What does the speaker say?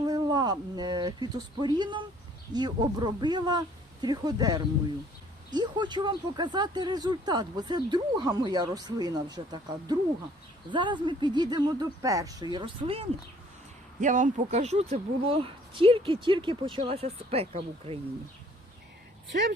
Полила фітоспоріном і обробила триходермою. І хочу вам показати результат, бо це друга моя рослина вже така, друга. Зараз ми підійдемо до першої рослини. Я вам покажу, це було тільки-тільки почалася спека в Україні. Це